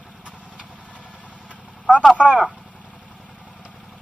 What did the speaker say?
Πάτα φρένα.